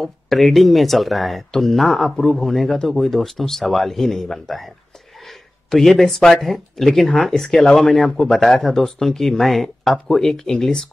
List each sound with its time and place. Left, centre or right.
0.3 s speech: centre
5.7 s speech: centre